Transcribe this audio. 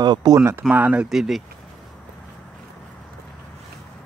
ពួនអាត្មានៅទីនេះ។